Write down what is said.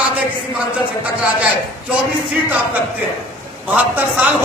है कि सीमांचल से टकरा जाए। 24 सीट आप रखते हैं, 72 साल।